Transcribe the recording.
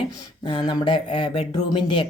നമ്മുടെ ബെഡ്റൂമിന്റെ.